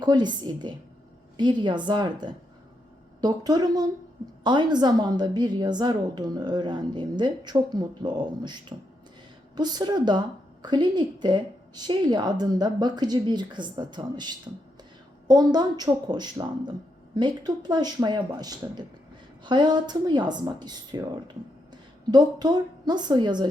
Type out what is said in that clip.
Collis idi. Bir yazardı. Doktorumun aynı zamanda bir yazar olduğunu öğrendiğimde çok mutlu olmuştum. Bu sırada klinikte Shelley adında bakıcı bir kızla tanıştım. Ondan çok hoşlandım. Mektuplaşmaya başladık. Hayatımı yazmak istiyordum. Doktor nasıl yazacağım?